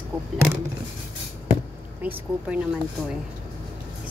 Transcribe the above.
Scoop lang. May scooper naman to eh.